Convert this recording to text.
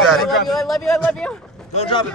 I love you, I love you, I love you. Don't drop it.